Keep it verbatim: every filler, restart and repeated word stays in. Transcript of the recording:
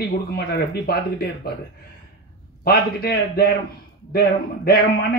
கொடுக்க மாட்டார், எப்படி பார்த்துக்கிட்டே இருப்பார். பார்த்துக்கிட்டே தேரம் தேரம் தேரமான.